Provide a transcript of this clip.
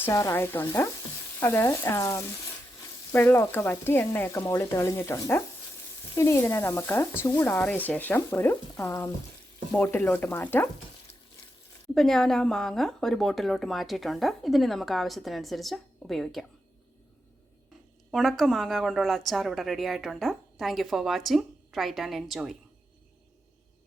അച്ചാറായിട്ടുണ്ട്. അത് വെള്ളമൊക്കെ വറ്റി എണ്ണയൊക്കെ മുകളിൽ തെളിഞ്ഞിട്ടുണ്ട്. ഇനി ഇതിനെ നമുക്ക് ചൂടാറിയ ശേഷം ഒരു ബോട്ടിലോട്ട് മാറ്റാം. ഇപ്പം ഞാൻ ആ മാങ്ങ ഒരു ബോട്ടിലോട്ട് മാറ്റിയിട്ടുണ്ട്. ഇതിനെ നമുക്ക് ആവശ്യത്തിനനുസരിച്ച് ഉപയോഗിക്കാം. ഉണക്ക മാങ്ങ കൊണ്ടുള്ള അച്ചാർ ഇവിടെ റെഡിയായിട്ടുണ്ട്. Thank you for watching. Try it and enjoy.